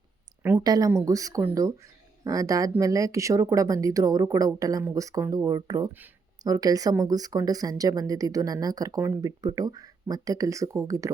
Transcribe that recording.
ಊಟ ಎಲ್ಲ ಮುಗಿಸ್ಕೊಂಡು ಅದಾದಮೇಲೆ ಕಿಶೋರು ಕೂಡ ಬಂದಿದ್ದರು. ಅವರು ಕೂಡ ಊಟ ಎಲ್ಲ ಮುಗಿಸ್ಕೊಂಡು ಹೊರಟ್ರು. ಅವ್ರು ಕೆಲಸ ಮುಗಿಸ್ಕೊಂಡು ಸಂಜೆ ಬಂದಿದ್ದಿದ್ದು, ನನ್ನ ಕರ್ಕೊಂಡು ಬಿಟ್ಬಿಟ್ಟು ಮತ್ತೆ ಕೆಲ್ಸಕ್ಕೆ ಹೋಗಿದ್ರು.